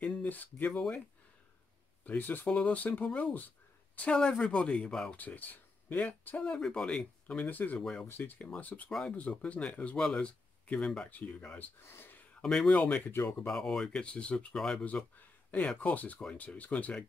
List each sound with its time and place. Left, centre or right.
0.0 s speech: centre
2.0 s speech: left
5.1 s speech: left
11.9 s a sound: left
12.4 s a man's voice: centre
13.1 s speech: left
13.5 s speech: centre